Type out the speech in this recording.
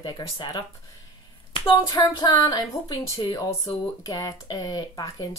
Bigger setup. Long-term plan, I'm hoping to also get back into